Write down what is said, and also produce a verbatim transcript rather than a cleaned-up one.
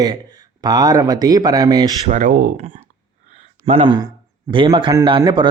పార్వతీ పరమేశ్వరౌ. మనం భీమఖండాన్ని పుర.